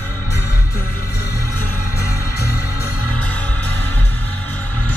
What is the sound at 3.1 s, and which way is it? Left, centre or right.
Music, centre.